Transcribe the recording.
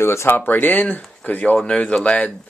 So let's hop right in, because y'all know the lad.